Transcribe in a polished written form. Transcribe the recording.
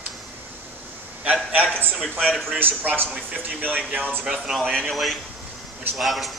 At Atkinson, we plan to produce approximately 50 million gallons of ethanol annually, which will have us